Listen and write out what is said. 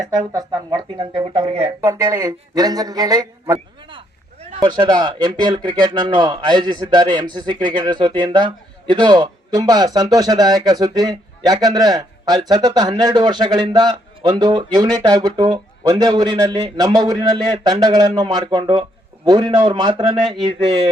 ಎಷ್ಟಾಗುತ್ತೆ ಅಷ್ಟು ನಾನು ಮಾಡ್ತೀನಿ ಅಂತ ಹೇಳ್ಬಿಟ್ಟು ಅವರಿಗೆ ಅಂತೇಳಿ ನಿರಂಜನ್ ಹೇಳಿ. ವರ್ಷದ MPL cricket ನನ್ನು ಆಯೋಜಿಸಿದ್ದಾರೆ MCC cricketers ವತಿಯಿಂದ. ಇದು ತುಂಬಾ ಸಂತೋಷದಾಯಕ ಸುದ್ದಿ. ಯಾಕಂದ್ರೆ ಸತತ 12 ವರ್ಷಗಳಿಂದ ಒಂದು ಯೂನಿಟ್ ಆಗ್ಬಿಟ್ಟು ಒಂದೇ ಊರಿನಲ್ಲಿ, ನಮ್ಮ ಊರಿನಲ್ಲೇ ತಂಡಗಳನ್ನು ಮಾಡಿಕೊಂಡು ಊರಿನವ್ರು ಮಾತ್ರನೇ ಈ.